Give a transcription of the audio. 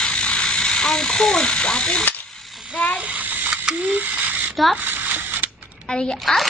And cool happened. Then he stopped and he got up.